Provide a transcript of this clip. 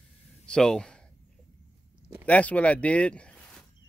So that's what I did.